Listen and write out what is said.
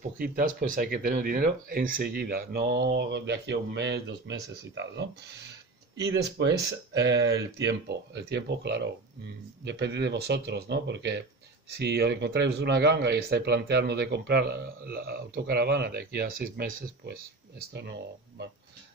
Poquitas, pues hay que tener dinero enseguida, no de aquí a un mes, 2 meses y tal, ¿no? Y después el tiempo. El tiempo, claro, depende de vosotros, ¿no? Porque si os encontráis una ganga y estáis planteando de comprar la autocaravana de aquí a 6 meses, pues esto no, bueno.